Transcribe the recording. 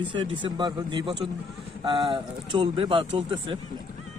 December নির্বাচন চলবে বা চলতেছে।